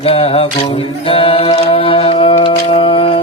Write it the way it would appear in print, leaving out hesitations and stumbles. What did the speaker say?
Govinda.